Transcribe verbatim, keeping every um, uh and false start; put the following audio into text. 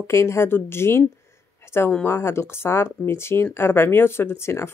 كاين هادو الجين حتى هما هاد القصار ميتين أربعمية وتسعة وتسعين.